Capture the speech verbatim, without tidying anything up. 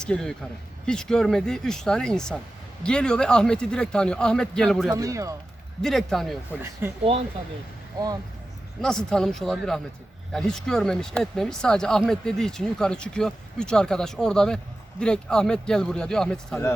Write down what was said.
Geliyor yukarı. Hiç görmediği üç tane insan. Geliyor ve Ahmet'i direkt tanıyor. Ahmet gel buraya diyor. Tanıyor. Direkt tanıyor polis. O an tanıyor. O an. Nasıl tanımış olabilir Ahmet'i? Yani hiç görmemiş, etmemiş. Sadece Ahmet dediği için yukarı çıkıyor. Üç arkadaş orada ve direkt Ahmet gel buraya diyor. Ahmet'i tanıyor.